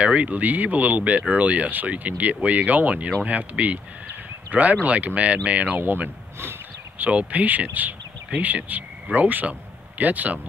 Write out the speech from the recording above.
Leave a little bit earlier so you can get where you're going. You don't have to be driving like a madman or woman. So patience, patience. Grow some, get some.